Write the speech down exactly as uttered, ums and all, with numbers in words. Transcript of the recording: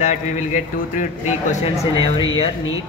That we will get two, three, three questions in every year NEET.